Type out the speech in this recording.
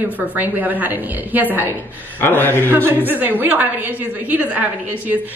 For Frank, we haven't had any. He hasn't had any. I don't have any issues. I was gonna say, we don't have any issues, but he doesn't have any issues.